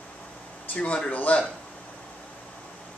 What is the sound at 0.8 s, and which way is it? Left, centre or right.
Speech, left.